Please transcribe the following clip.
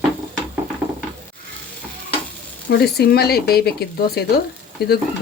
ನೋಡಿ, ಸಿಮ್ಮಲ್ಲೇ ಬೇಯಬೇಕಿತ್ತು ದೋಸೆದು ಇದು.